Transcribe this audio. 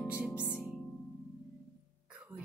Gypsy Queen.